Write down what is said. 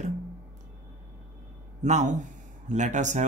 Now let us have